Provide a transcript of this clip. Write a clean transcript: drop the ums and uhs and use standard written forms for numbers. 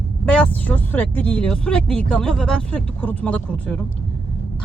Beyaz tişört sürekli giyiliyor. Sürekli yıkanıyor ve ben sürekli kurutmada kurutuyorum.